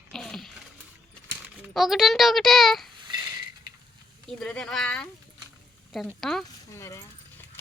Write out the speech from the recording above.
ఒకటంటే ఒకటే. ఇందులో తినవా? తింటాం. మరి.